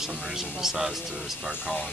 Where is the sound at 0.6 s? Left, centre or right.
Centre.